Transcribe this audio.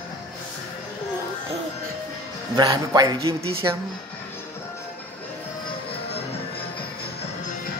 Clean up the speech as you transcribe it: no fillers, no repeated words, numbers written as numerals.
Về mới quay được chứ một tí xem.